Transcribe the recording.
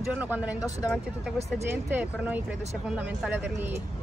Giorno quando la indosso davanti a tutta questa gente, per noi credo sia fondamentale averli.